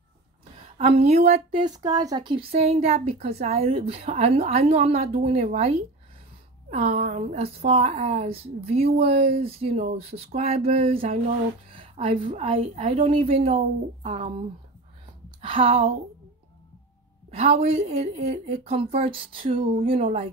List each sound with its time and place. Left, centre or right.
0.9 s speech: right
15.4 s speech: right
17.3 s speech: right